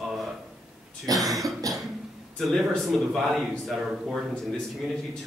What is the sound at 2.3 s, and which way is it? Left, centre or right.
A man's voice, centre.